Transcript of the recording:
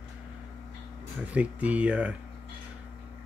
I think the